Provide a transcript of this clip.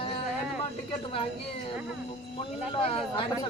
என்னமோ டிக்கெட் வாங்கி முன்னில்.